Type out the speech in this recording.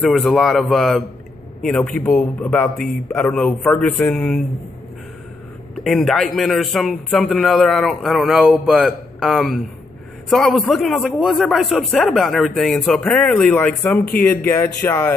There was a lot of, you know, people about the, I don't know, Ferguson indictment or something or another. I don't know. But, so I was looking, I was like, what is everybody so upset about and everything? And so apparently, like, some kid got shot.